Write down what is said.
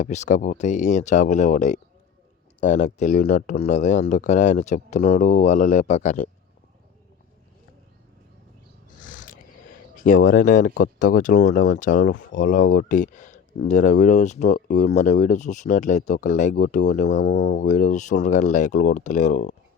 పిసుకపోతే ఈ చేపలే పడాయి. ఆయనకు తెలియనట్టున్నది, అందుకని ఆయన చెప్తున్నాడు వల లేపకని. ఎవరైనా కానీ కొత్తగా వచ్చిన ఉంటే మన ఛానల్ ఫాలో కొట్టి జర వీడియో మన వీడియో చూస్తున్నట్లయితే ఒక లైక్ కొట్టి పోండి. మామ వీడియో చూస్తున్నారు కానీ లైకులు కొడతలేరు.